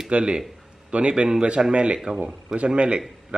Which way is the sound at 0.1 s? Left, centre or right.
Right.